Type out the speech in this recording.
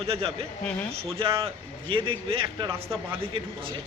সোজা যাবে, সোজা গিয়ে দেখবে একটা রাস্তা বাঁ দিকে ঢুকছে।